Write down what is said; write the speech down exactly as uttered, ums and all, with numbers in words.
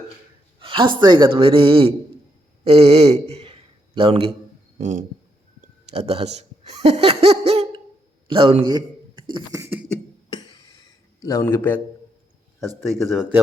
हसतोय का तू रे? ए ए, लावून घे. हम्म. आता हस. लावून घे, लावून घे पॅक. हसतोय कसं बघ.